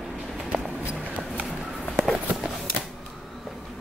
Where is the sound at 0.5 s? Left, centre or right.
Right.